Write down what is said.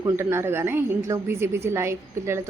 అనుకుంటున్నారు కానీ ఇంట్లో busy busy life, పిల్లలతో.